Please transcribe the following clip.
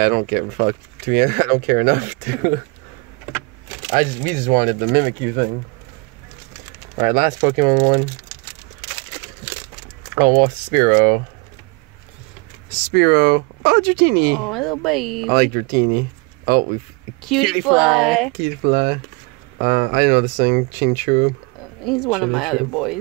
I don't give a fuck. To be honest, I don't care enough to. We just wanted the Mimikyu thing. All right, last Pokemon one. Oh, well, Spearow. Spearow. Oh, Dratini. Oh, little baby. I like Dratini. Oh, we've Cutiefly. Cutiefly. I know this thing, Chinchou. He's one of my other boys.